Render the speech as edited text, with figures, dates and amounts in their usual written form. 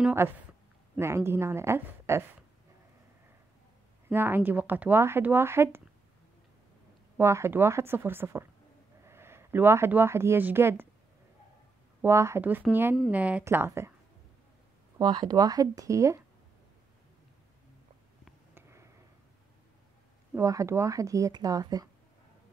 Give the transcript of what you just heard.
F. عندي هنا F F، هنا عندي وقت 1 1 1 1 0 0. الواحد واحد هي شقد؟ 1 و2 3. 1 1 هي 1 1 هي 3.